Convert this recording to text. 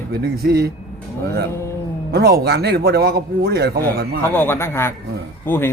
เป็น14ว่าซั่น มันเว้ากันนี่บ่ได้ว่ากับปู่นี่เขาบอกกันมา เขาบอกกันตั้งหาก เออ ผู้เห็น